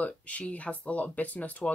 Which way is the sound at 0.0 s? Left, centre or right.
Left.